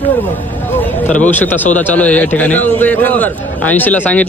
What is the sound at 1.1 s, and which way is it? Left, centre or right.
A man's voice, centre.